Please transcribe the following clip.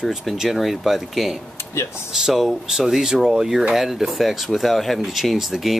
It's been generated by the game. Yes. So these are all your added effects without having to change the game.